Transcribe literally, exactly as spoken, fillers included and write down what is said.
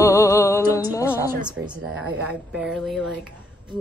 Shopping spree today. I, I barely like.